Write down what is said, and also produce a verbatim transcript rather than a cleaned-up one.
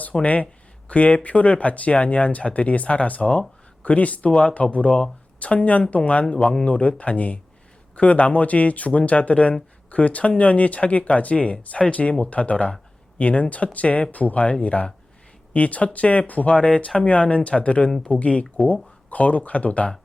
손에 그의 표를 받지 아니한 자들이 살아서 그리스도와 더불어 천년 동안 왕노릇하니 그 나머지 죽은 자들은 그 천년이 차기까지 살지 못하더라. 이는 첫째 부활이라. 이 첫째 부활에 참여하는 자들은 복이 있고 거룩하도다.